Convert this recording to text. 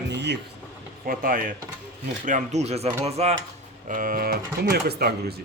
Їх хватає, ну, прям дуже за глаза. Тому якось так, друзі.